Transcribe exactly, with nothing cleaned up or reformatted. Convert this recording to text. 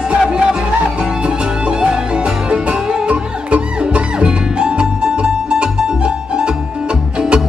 Y'all give it up.